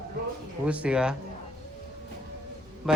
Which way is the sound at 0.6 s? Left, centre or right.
Centre.